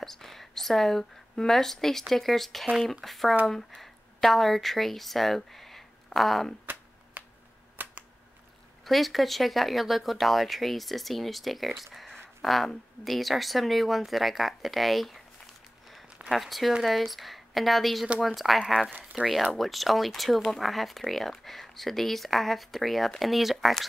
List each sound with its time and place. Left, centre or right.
0.0 s speech: centre
6.6 s finger snapping: right
7.7 s camera: right
8.8 s speech: centre
16.3 s speech: centre